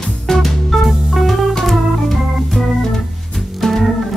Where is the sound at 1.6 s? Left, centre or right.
Centre.